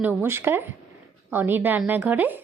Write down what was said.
নমস্কার, অনির রান্নাঘরে।